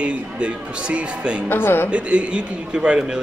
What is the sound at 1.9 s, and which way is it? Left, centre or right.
A man's voice, centre.